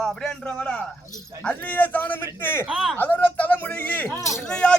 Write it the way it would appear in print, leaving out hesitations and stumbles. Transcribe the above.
அப்படின்றவடா. அள்ளிய சாணமிட்டு அலற தலைமுழுகி இல்லையா.